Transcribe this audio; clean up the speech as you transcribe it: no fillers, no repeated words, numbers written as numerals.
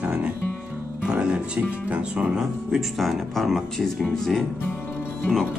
Tane paralel çektikten sonra 3 tane parmak çizgimizi bu nokta.